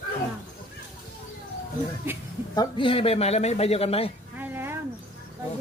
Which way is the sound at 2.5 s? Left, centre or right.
Centre.